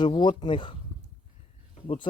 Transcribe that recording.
Животных. Бо це